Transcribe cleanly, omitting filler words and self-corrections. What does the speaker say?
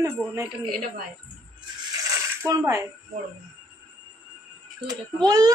নেবো না এটা নেবো? এটা ভাই। কোন ভাই? বড় ভাই। তুই এটা বললাম।